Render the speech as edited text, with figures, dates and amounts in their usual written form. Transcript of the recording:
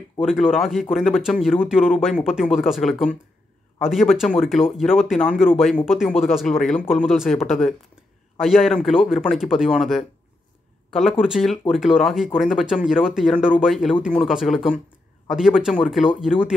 ஒரு கிலோ ராகி குறைந்தபட்சம் 21 ரூபாய் 39 காசுகளுக்கும் அதிகபட்சம் ஒரு கிலோ 24 ரூபாய் 39 காசுகள் வரையிலும் கொள்முதல் செய்யப்பட்டது. 5000 கிலோ விற்பனைக்கு பதிவானது. கள்ளக்குறிச்சியில் ஒரு கிலோ ராகி குறைந்தபட்சம் 22 ரூபாய் 73 காசுகளுக்கும் அதிகபட்சம் ஒரு கிலோ இருபத்தி